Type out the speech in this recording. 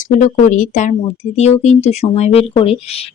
গুলো করি তার মধ্যে দিয়েও কিন্তু সময় বের করে।